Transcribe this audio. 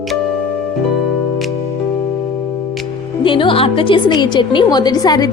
నేను అక్క చేసిన ఈ చట్నీ మొదటిసారి.